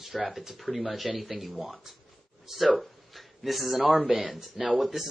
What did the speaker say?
Strap it to pretty much anything you want. So, this is an armband. Now, what this